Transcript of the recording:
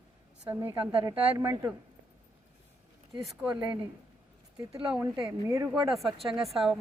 So మీకు అంత retirement తీసుకోలేని స్థితిలో ఉంటే మీరు కూడా స్వచ్ఛంగా సేవ.